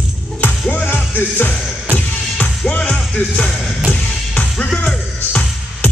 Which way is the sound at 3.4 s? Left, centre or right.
Centre.